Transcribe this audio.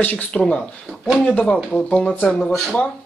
Ящик струна. Он не давал полноценного шва.